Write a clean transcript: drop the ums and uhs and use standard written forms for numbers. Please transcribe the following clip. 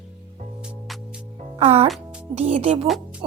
আর দিয়ে দেব।